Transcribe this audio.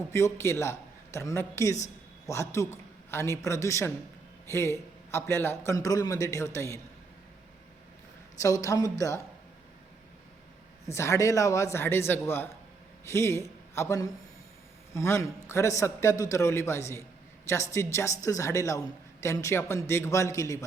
उपयोग केला तर नक्कीच वाहतूक आणि प्रदूषण हे आपल्याला कंट्रोलमध्ये ठेवता येईल. चौथा मुद्दा, झाडे लावा झाडे जगवा ही आपण म्हण खरंच सत्यात उतरवली पाहिजे. जास्तीत जास्त झाडे लावून त्यांची आपण देखभाल केली पाहिजे.